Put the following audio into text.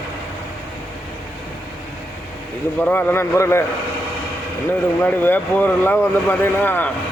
இது பரவாயில்ல நண்பர்களே. இன்னும் இதுக்கு முன்னாடி வேப்பூர்லாம் வந்து பார்த்திங்கன்னா